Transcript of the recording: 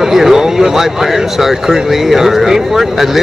You know, my parents are currently